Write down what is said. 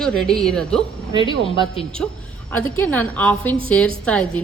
Ready ಇರೋದು, ready 9 ಇಂಚು. ಅದಕ್ಕೆ ನಾನು ಹಾಫ್ ಇಂಚ್ ಸೇರಿಸ್ತಾ ಇದ್ದೀನಿ.